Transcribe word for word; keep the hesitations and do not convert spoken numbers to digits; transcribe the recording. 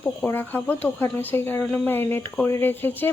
পকোড়া খাবো, তো ওখানে সেই কারণে ম্যারিনেট করে রেখেছে।